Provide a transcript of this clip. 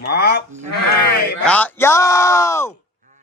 1, 2, 3. Rồi, vô.